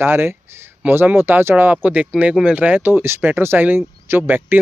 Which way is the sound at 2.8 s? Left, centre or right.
Right.